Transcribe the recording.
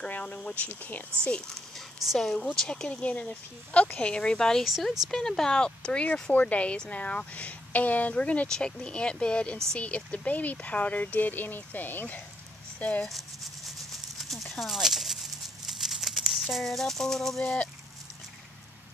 Ground and what you can't see. So we'll check it again in a few. Okay, everybody, so it's been about 3 or 4 days now, and we're going to check the ant bed and see if the baby powder did anything. So I kind of like stir it up a little bit.